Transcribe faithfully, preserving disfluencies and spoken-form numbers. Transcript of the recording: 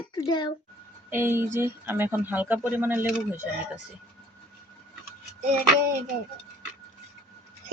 এই যে আমি এখন হালকা পরিমাণে লেবু ঘষে নিতেছি।